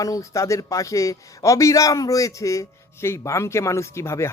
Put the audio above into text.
মানুষ তাদের পাশে অবিরাম রয়েছে, সেই বামকে মানুষ কিভাবে